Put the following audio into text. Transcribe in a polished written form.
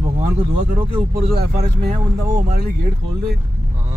भगवान को दुआ करो कि ऊपर जो FRH में है उनका वो हमारे लिए गेट खोल दे।